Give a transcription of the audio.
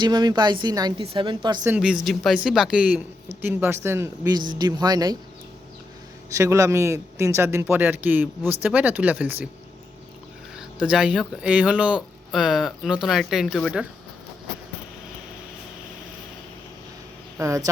ডিম আমি পাইছি 97% বীজ ডিম পাইছি, বাকি 3% বীজ ডিম হয় নাই, সেগুলো আমি 3-4 দিন পরে আর কি বুঝতে পারি না তুলে ফেলছি। তো যাই হোক, এই হলো নতুন আরেকটা ইনকিউবেটর।